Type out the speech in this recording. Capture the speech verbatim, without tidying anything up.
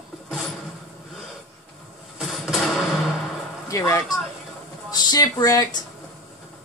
Get wrecked. Shipwrecked.